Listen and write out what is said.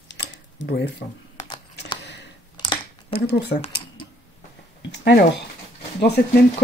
Bref. Voilà pour ça. Alors, dans cette même